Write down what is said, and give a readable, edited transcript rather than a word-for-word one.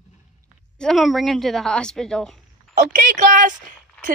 Someone bring him to the hospital. Okay, class.